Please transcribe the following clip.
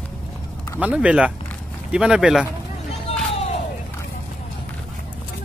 Mana Bella? Di mana Bella?